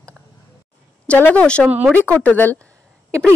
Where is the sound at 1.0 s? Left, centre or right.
Centre.